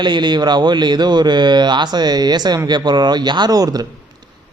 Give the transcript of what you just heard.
எளியவராவோ இல்லை ஏதோ ஒரு ஏசகம் கேட்பவராவோ யாரோ ஒருத்தர்.